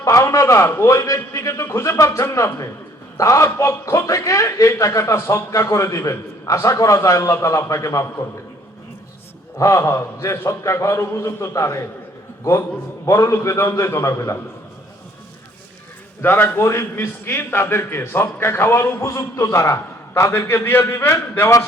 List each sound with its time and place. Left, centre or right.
0.0 s a man's voice: left
9.6 s a man's voice: left
13.1 s a man's voice: left
16.2 s a man's voice: left